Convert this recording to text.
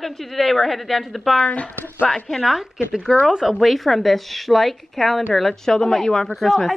Welcome to today. We're headed down to the barn, but I cannot get the girls away from this Schleich calendar. Let's show them what you want for Christmas.